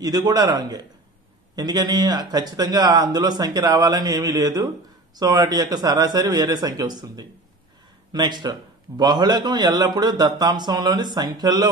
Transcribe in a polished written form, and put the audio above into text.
ఇది కూడా రాంగే, ఎందుకని ఖచ్చితంగా అందులో సంఖ్య రావాలని ఏమీ లేదు. సో వాటి యొక్క సరాసరి వేరే సంఖ్య వస్తుంది. నెక్స్ట్, బహుళకం ఎల్లప్పుడూ దత్తాంశంలోని సంఖ్యల్లో